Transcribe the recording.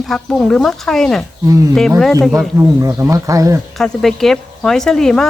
ผักบุ้งหรือมะไข่น่ะ เต็มเลย มากินผักบุ้งแล้วก็มาไข่ ข้าสิไปเก็บหอยเชอรี่มา